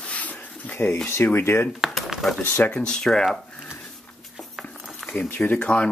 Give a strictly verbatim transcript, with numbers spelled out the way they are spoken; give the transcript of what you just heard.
Okay, you see what we did? Got the second strap, came through the con.